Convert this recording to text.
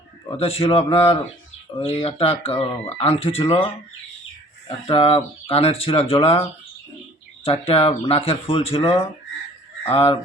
ওতে ছিল আপনার ওই একটা আংটি ছিল, একটা কানের ছিল এক জোড়া, চারটা নাকের ফুল ছিল আর।